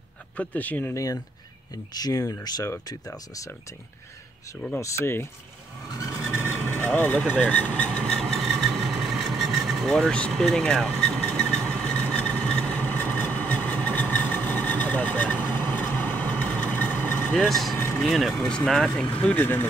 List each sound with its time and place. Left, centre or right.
0.4 s speech: left
0.9 s speech: left
2.0 s speech: left
4.7 s speech: left
6.5 s speech: left
8.0 s vehicle: centre; by 17.4 s left
17.4 s speech: centre
17.7 s vehicle: left
18.0 s speech: centre
19.2 s speech: left